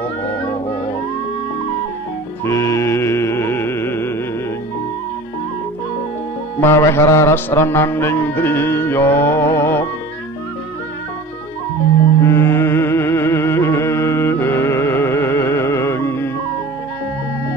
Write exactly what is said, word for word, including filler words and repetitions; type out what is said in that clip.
Maweh raras renaning driya.